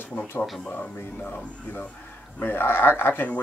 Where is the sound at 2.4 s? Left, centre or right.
Left.